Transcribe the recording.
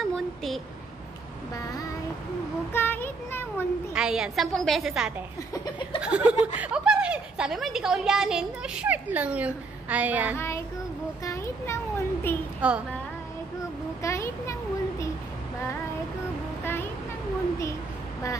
Munti. Bahay kubo kahit na munti. Ayan, 10 beses, ate. O, parang, sabi mo hindi ka ulyanin. Short lang yun. Ayan. Bahay kubo kahit na munti. Oh. Bahay kubo kahit na munti. Bahay kubo kahit na munti. Bahay.